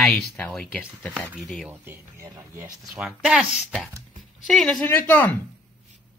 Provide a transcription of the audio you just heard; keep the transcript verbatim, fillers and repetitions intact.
Näistä oikeasti tätä videoa tehnyt, herra jestas, vaan tästä! Siinä se nyt on!